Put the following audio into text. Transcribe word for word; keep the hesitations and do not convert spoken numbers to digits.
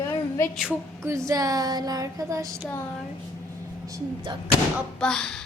Ve çok güzel arkadaşlar. Şimdi bir dakika. Abba.